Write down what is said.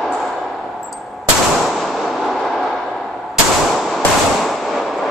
(no speech)